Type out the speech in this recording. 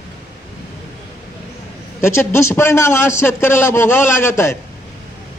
त्याचे दुष्परिणाम आज शेतकऱ्याला भोगावे लागत आहेत.